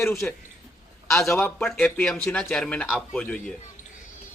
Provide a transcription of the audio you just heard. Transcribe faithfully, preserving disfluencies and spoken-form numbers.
કર્યું છે? આ જવાબ પણ એપીએમસીના ચેરમેને આપવો જોઈએ.